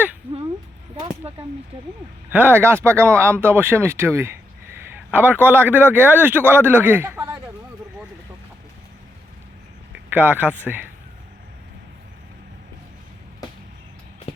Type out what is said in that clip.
গাছ পাকা মিষ্টি হবে না? হ্যাঁ, গাছ পাকা আম তো অবশ্যই মিষ্টি হবে। আবার কলা দিল কে? একটু কলা দিল কে? কা খাচ্ছে।